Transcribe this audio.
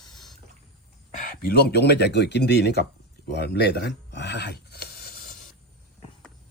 พี่หลวงจงไม่ใจเคยกินดีนี่ครับ ว่าเล่ตะกันอ้าย